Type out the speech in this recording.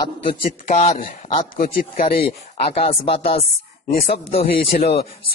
আত্মচিৎকারে আকাশ বাতাস নিঃশব্দ হয়েছিল।